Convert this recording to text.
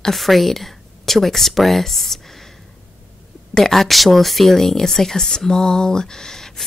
afraid to express their actual feeling. It's like a small